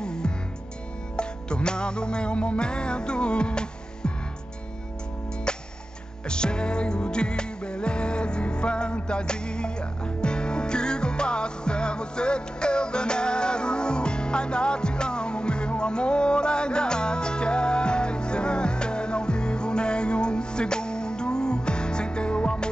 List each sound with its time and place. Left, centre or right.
0.0 s music: centre
6.2 s music: left